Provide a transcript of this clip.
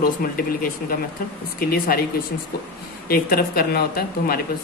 Cross multiplication का method, उसके लिए सारी इक्वेशंस को एक तरफ करना होता है। तो हमारे पास।